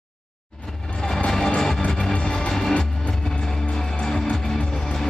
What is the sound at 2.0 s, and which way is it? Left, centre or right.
Music, centre.